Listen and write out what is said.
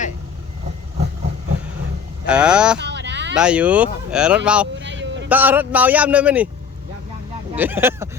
เออ ได้อยู่ เออ รถเบา ต้องเอารถเบาย่ำด้วยไหมนี่ ย่ำย่ำย่ำย่ำ